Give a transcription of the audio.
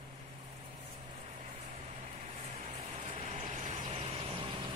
(no speech)